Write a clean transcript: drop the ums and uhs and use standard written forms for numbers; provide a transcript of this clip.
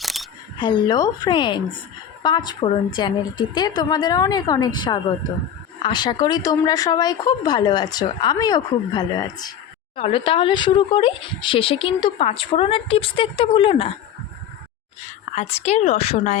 Hello friends, পাঁচফোড়ন চ্যানেলটিতে তোমাদের অনেক অনেক স্বাগত। আশা করি তোমরা সবাই খুব ভালো আছো, আমিও খুব ভালো আছি। চলো তাহলে শুরু করি। শেষে কিন্তু পাঁচফোড়নের টিপস দেখতে ভুলো না। আজকের রসনায়।